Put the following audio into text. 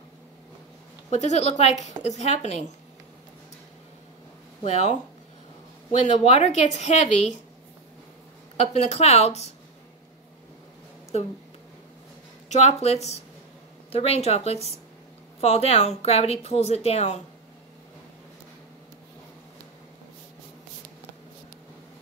What does it look like is happening? Well, when the water gets heavy up in the clouds, the droplets, the rain droplets, fall down. Gravity pulls it down.